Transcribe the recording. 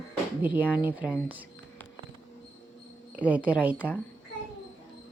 Biryani friends. ఇదైతే రైతా.